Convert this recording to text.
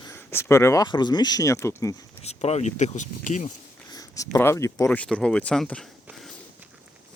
З переваг розміщення тут, ну, справді тихо, спокійно, справді поруч торговий центр.